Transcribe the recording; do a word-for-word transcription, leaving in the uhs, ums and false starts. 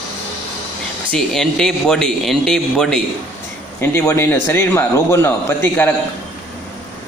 પછી antibody antibody એન્ટીબોડીનો શરીરમાં રોગોનો પ્રતિકારક.